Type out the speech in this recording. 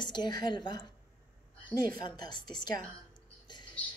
Älska er själva. Ni är fantastiska.